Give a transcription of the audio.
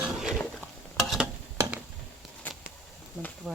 มันตัว